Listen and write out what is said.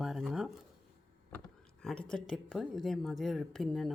பாருங்கள். அடுத்த டிப்பு இதே மாதிரி ஒரு பின்னை.